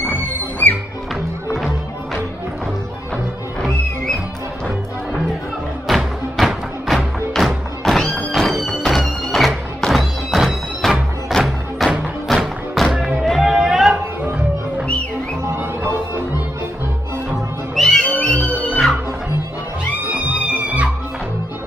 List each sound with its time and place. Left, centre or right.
0.6 s music: left
5.9 s music: centre
12.9 s music: centre
13.4 s a sound: centre
17.7 s music: centre
20.0 s music: right